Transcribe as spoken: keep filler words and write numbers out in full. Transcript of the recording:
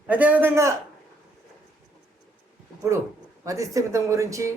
అదేవిధంగా ఇప్పుడు మతిస్థిమితం గురించి.